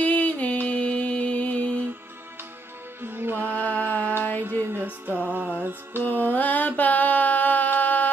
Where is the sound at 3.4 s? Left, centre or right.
Left.